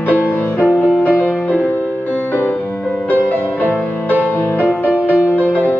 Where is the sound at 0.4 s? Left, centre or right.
Left.